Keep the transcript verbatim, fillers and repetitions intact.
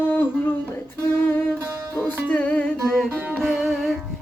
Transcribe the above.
Mahrum etme dost ellerinden.